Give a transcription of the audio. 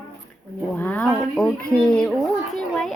ว้าว โอเคโอ้ที่ไว้